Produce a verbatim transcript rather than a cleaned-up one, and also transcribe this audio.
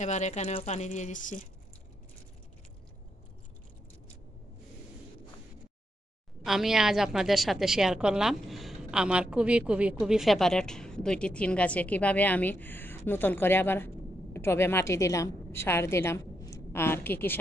এবার এখানেও পানি দিয়ে দিচ্ছি। আমি আজ আপনাদের সাথে শেয়ার করলাম আমার খুবই খুবই খুবই ফেভারেট দুইটি তিন গাছে কিভাবে আমি নতুন করে আবার টবে মাটি দিলাম, সার দিলাম, আর কি কি।